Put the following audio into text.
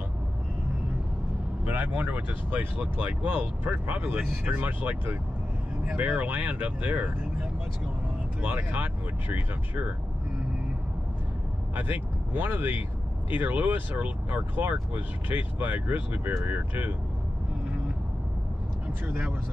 But I wonder what this place looked like. Well, probably looked pretty much like the bare land up there. Didn't have much going on up there. A lot of cottonwood trees, I'm sure. I think one of the, either Lewis or Clark was chased by a grizzly bear here too. I'm sure that was